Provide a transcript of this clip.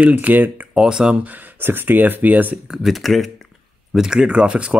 Get awesome 60 FPS with great graphics quality.